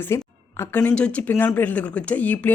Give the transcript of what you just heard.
అక్కడి నుంచి వచ్చి పింగాణి ప్లేట్ల దగ్గరకు వచ్చా. ఈ ప్లేట్.